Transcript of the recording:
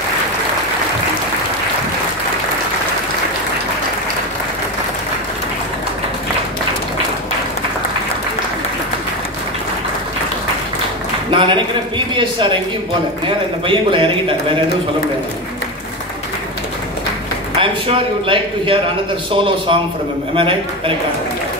நான் நினைக்கிறேன் PBS sir எங்கேயும் போல, நேரம் இந்த பையன் கூட இறங்கிட்டார், வேற எதுவும் சொல்ல முடியாது. I am sure you would like to hear another solo song from him. Am I right? Correct.